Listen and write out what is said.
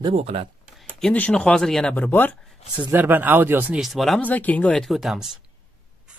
Deb o'qiladi. Endi shuni hozir yana bir bor sizlar bilan audiosini eshitib olamiz va keyingi oyatga o'tamiz.